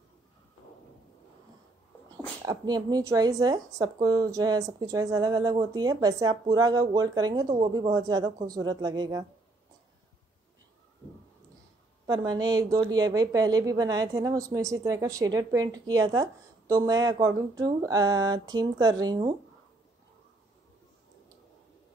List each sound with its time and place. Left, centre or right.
2.4 s a woman's voice: centre
12.1 s a woman's voice: centre